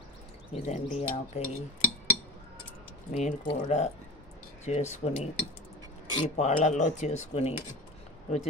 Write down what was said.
ఇదండి ఆవకాయ. మీరు కూడా చేసుకుని ఈ పాలల్లో చేసుకుని రుచి.